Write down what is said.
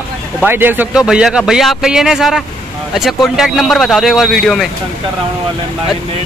तो भाई देख सकते हो भैया का, भैया आपका ये ना सारा। अच्छा कॉन्टैक्ट नंबर बता दो एक बार वीडियो में। शंकर रावण वाले। 98।